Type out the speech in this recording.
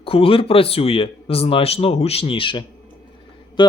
Кулер працює значно гучніше.